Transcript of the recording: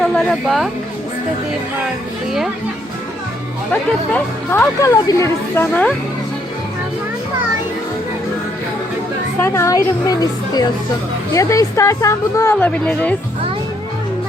Buralara bak. İstediğin var mı diye. Bak Efe, Hulk alabiliriz sana. Sen Iron Man istiyorsun. Ya da istersen bunu alabiliriz.